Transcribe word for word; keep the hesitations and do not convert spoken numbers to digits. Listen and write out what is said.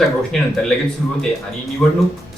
घोषणेनंतर लगेच सुरू होते आणि निवडणूक.